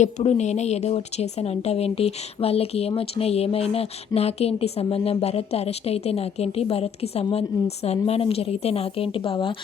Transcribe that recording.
ఎప్పుడు నేనే ఏదో ఒకటి చేశాను అంటావేంటి? వాళ్ళకి ఏమొచ్చినా ఏమైనా నాకేంటి సంబంధం? భరత్ అరెస్ట్ అయితే నాకేంటి? భరత్కి సన్మానం జరిగితే నాకేంటి బావా?